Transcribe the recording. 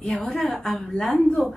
Y ahora hablando.